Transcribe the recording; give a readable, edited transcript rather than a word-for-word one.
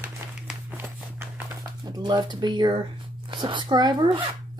I'd love to be your subscriber.